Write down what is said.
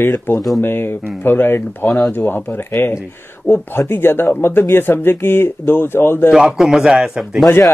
पेड़ पौधों में फ्लोराइड भावना जो वहाँ पर है वो बहुत ही ज्यादा, मतलब ये समझे कि those all the, तो आपको मजा आया सब देख? मजा।